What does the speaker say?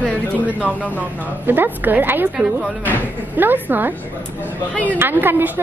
Everything with nom nom nom nom. But that's good. I It's kind of approve. Problematic. No, it's not. How you Unconditional.